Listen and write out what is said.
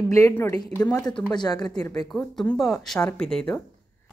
Blade ನೋಡಿ, ಇದು ಮಾತ್ರ ತುಂಬ ಜಾಗ್ರತೆ ಇರಬೇಕು, ತುಂಬ ಶಾರ್ಪ್ ಇದೆ ಇದು.